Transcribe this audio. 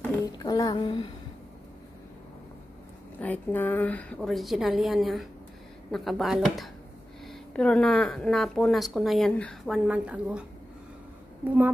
Teka lang. Kahit na original yan ha. Nakabalot. Pero napunas ko na yan 1 month ago.